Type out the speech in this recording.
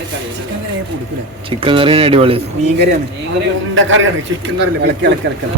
Chicken കറി അടിപൊളി. മീൻകറിയാണ്. Chicken കറി. ഇളക്കി ഇളക്കി ഇളക്കി.